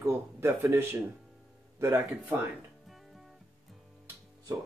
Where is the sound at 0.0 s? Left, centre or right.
Right.